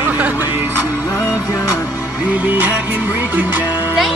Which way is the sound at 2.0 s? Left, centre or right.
Right.